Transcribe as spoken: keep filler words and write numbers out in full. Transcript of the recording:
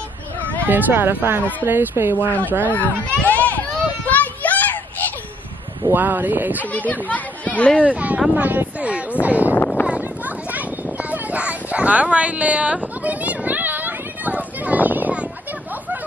Then try to find a splash pad while I'm driving. Wow, they actually did it. Leah, I'm about to say, okay. All right, Leah.